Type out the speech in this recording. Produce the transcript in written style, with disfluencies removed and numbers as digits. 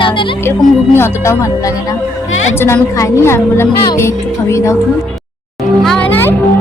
এরকম ঘুগনি অতটাও ভালো লাগে না, তার জন্য আমি খাইনি। আমি বললাম মেয়েকে একটু খাইয়ে দাও তুমি। খাওয়া নাই।